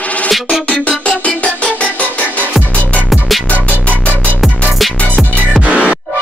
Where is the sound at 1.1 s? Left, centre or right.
Left.